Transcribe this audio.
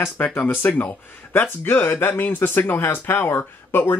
Aspect on the signal. That's good. That means the signal has power, but we're